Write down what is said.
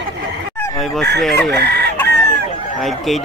Okay, Boss Perry, oh. 5K.